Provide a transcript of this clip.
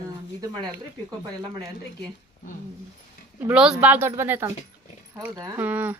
ಇದು ಮಾಡ್ಯಾಲ್ರಿ, ಪಿಕೋಪ ಎಲ್ಲ ಮಾಡ್ಯಾಲ್ರಿ ಈಕಿ. ಬ್ಲೌಸ್ ಭಾಳ ದೊಡ್ಡ ಬಂದೈತಂತ. ಹೌದಾ? ಹ್ಞೂ.